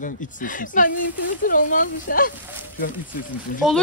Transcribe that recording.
İç sesimsin. Ben de influencer olmazmış ha. Şu an iç sesimsin. Olur.